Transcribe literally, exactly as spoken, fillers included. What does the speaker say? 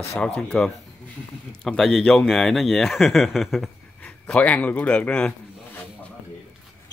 Sáu chén cơm. Không, tại vì vô nghề nó vậy. Khỏi ăn luôn cũng được đó ha.